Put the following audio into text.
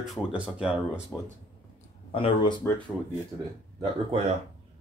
Breadfruit that's I can roast, but I no roast breadfruit day today. That require.